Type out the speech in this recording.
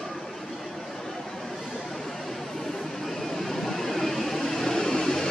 (no speech)